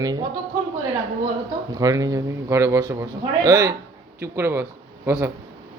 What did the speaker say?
কতক্ষণ করে রাখবো বলো তো? ঘরে নিয়ে যাবি, ঘরে বসো বসো। এই চুপ করে বস, বসো।